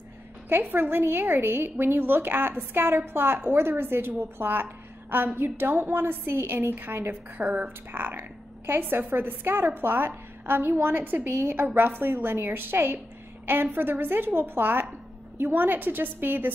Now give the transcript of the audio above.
Okay, for linearity, when you look at the scatterplot or the residual plot, you don't want to see any kind of curved pattern. Okay, so for the scatter plot, you want it to be a roughly linear shape, and for the residual plot, you want it to just be this